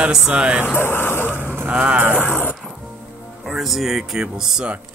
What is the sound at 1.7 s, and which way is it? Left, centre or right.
Speech, right.